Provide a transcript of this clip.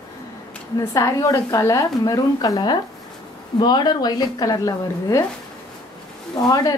இந்த சாரியோட colour maroon colour, border violet கலரில் வருது. பார்டர்.